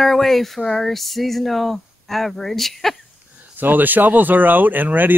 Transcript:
Our way for our seasonal average. So the shovels are out and ready.